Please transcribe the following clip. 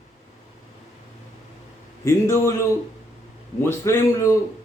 హిందువులు, ముస్లింలు.